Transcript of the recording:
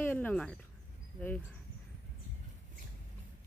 የለም አሉ።